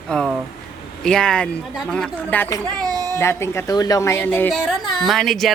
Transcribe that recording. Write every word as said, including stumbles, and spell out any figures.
Oh. Yan, mga dating dating katulong ngayon eh manager.